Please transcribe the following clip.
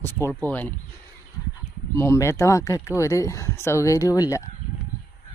സ്കൂളിൽ പോകാൻ. മുമ്പത്തെ മക്കൾക്ക് ഒരു സൗകര്യവുമില്ല.